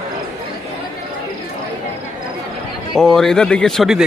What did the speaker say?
और इधर देखिए छोटी।